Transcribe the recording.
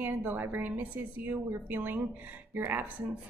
The library misses you. We're feeling your absence.